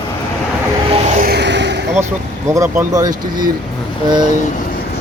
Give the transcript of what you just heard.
আমার সঙ্গে মগরা পান্ডুয়ার এসটিজির।